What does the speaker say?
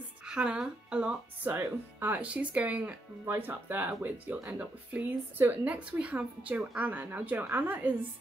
Hannah a lot, so she's going right up there with You'll End Up With Fleas. So next we have Joanna. Now Joanna is